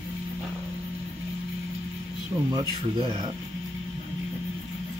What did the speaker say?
So much for that.